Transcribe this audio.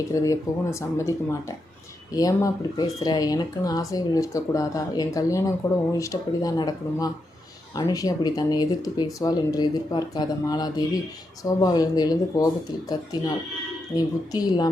கேட்குறது எப்பவும் நான் சம்மதிக்க மாட்டேன். ஏம்மா இப்படி பேசுகிற? எனக்குன்னு ஆசைகள் இருக்கக்கூடாதா? என் கல்யாணம் கூட உன் இஷ்டப்படி தான் நடக்கணுமா? அனுஷி அப்படி தன்னை எதிர்த்து பேசுவாள் என்று எதிர்பார்க்காத மாலாதேவி சோபாவிலிருந்து எழுந்து கோபத்தில் கத்தினாள். நீ புத்தி இல்லாமல்.